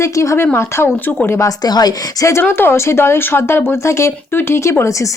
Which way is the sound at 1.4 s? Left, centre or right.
Left.